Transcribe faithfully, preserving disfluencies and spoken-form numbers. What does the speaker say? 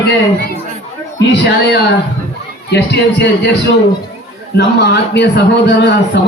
ಹಾಗೆ ಈ ಶಾಲೆಯ S D M C ಅಧ್ಯಕ್ಷರು, ನಮ್ಮ ಆತ್ಮೀಯ ಸಹೋದರ.